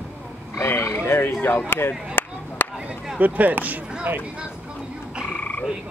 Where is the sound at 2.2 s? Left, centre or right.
Left.